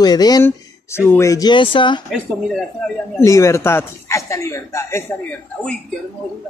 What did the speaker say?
Edén, su belleza. Esto, mire, la vida mía. Libertad. Esta libertad, esta libertad. Uy, qué hermosura.